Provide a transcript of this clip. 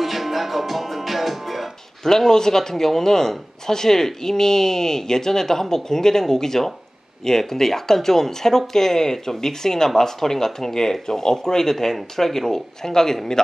Black Rose 같은 경우는 사실 이미 예전에도 한번 공개된 곡이죠. 예, 근데 약간 좀 새롭게 좀 믹싱이나 mastering 같은 게 좀 업그레이드 된 트랙으로 생각이 됩니다.